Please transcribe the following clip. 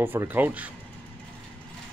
Go for the couch.